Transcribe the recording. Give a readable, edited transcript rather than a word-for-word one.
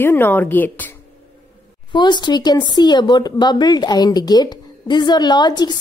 NOR gate. First we can see about bubbled AND gate. These are logic.